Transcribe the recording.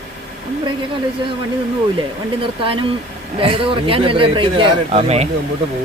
ബ്രേക്കൊക്കെ ആലോചിച്ചാൽ വണ്ടി നിന്ന് പോയില്ലേ? വണ്ടി നിർത്താനും വേഗത കുറയ്ക്കാനും അല്ലേ ബ്രേക്ക്? അമ്മേ. മുമ്പോട്ട്.